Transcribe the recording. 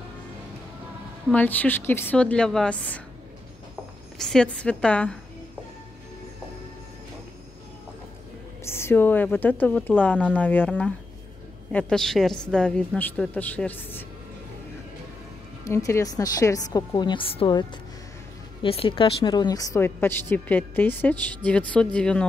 Мальчишки, все для вас. Все цвета. Все, вот это вот лана, наверное. Это шерсть, да, видно, что это шерсть. Интересно, шерсть сколько у них стоит. Если кашмир у них стоит почти 5990.